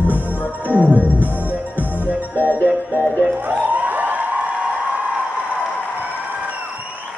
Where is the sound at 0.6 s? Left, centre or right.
Left.